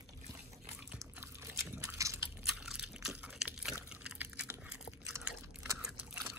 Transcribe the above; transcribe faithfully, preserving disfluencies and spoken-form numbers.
(no speech)